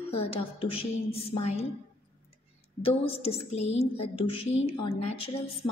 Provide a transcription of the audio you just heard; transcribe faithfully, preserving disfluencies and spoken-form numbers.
Heard of Duchenne smile? Those displaying a Duchenne or natural smile.